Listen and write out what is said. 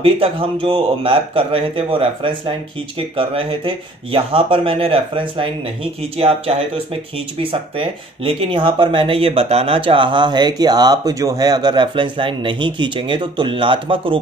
अभी तक हम जो मैप कर रहे थे वो रेफरेंस लाइन खींच के कर रहे थे, यहाँ पर मैंने रेफरेंस लाइन नहीं खींची, आप चाहे तो इसमें खींच भी सकते हैं, लेकिन यहाँ पर मैंने ये बताना चाहा है कि आप जो है अगर रेफरेंस लाइन नहीं खींचेंगे तो तुलनात्मक रूप